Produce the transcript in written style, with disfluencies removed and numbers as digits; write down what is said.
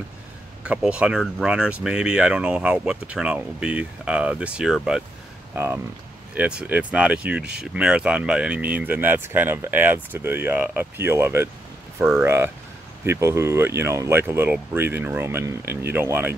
A couple hundred runners maybe. I don't know what the turnout will be this year, but it's not a huge marathon by any means, and that's kind of adds to the appeal of it for people who, you know, like a little breathing room and you don't want to